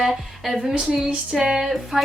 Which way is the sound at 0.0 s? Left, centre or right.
Centre.